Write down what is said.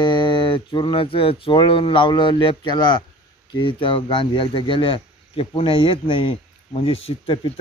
चूर्णाचं चोळून लावलं, लेप केला की त्या गांधी एकदा गेल्या की पुन्हा येत नाही. म्हणजे शीतपित्त.